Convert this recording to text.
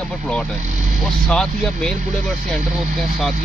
Number plot है और साथ ही आप मेन बुलेवर्ड से एंटर होते हैं, साथ ही।